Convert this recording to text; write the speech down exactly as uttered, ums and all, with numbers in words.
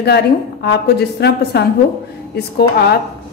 लगा रही हूँ। आपको जिस तरह पसंद हो इसको आप।